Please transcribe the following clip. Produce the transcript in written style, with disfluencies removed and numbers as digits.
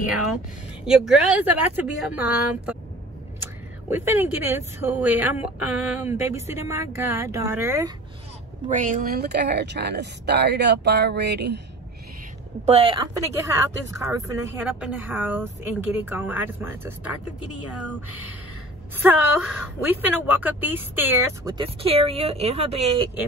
Your girl is about to be a mom. We finna get into it. I'm babysitting my goddaughter, Raylin. Look at her trying to start it up already. But I'm finna get her out this car. We finna head up in the house and get it going. I just wanted to start the video. So we finna walk up these stairs with this carrier in her bag and